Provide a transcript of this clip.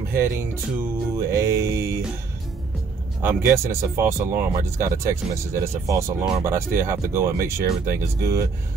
I'm heading to a, I'm guessing it's a false alarm. I just got a text message that it's a false alarm, but I still have to go and make sure everything is good.